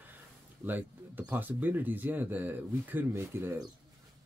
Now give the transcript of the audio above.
Like the possibilities, yeah, that we could make it, that.